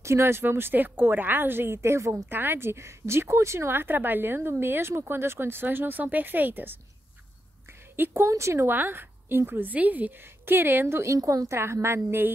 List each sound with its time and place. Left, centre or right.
0.0 s speech: right
1.8 s a woman's voice: right
2.2 s speech: right
7.9 s a woman's voice: right
8.3 s speech: right
8.6 s speech: right
11.1 s a woman's voice: right